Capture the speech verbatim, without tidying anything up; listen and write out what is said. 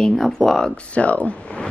A vlog, so.